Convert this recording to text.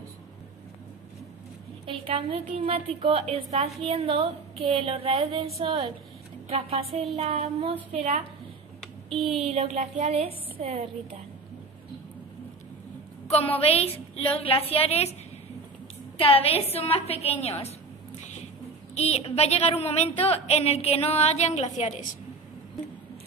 El cambio climático está haciendo que los rayos del sol traspasen la atmósfera y los glaciares se derritan. Como veis, los glaciares cada vez son más pequeños y va a llegar un momento en el que no hayan glaciares.